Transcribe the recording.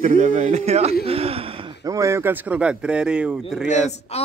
دابا هنايا. المهم كنشكروا كاع الدراري والدريات.